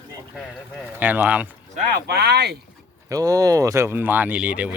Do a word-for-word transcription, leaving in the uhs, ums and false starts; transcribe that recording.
แม่นบ่ครับ เศร้าไป โอ้เสิร์ฟมันมานี่ลีเด้อ.